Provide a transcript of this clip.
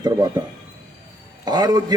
తర్వాత ఆరోగ్యం.